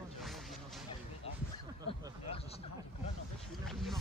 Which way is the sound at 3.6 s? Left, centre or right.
Centre.